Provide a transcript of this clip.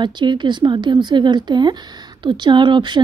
बातचीत किस माध्यम से करते हैं? तो चार ऑप्शन।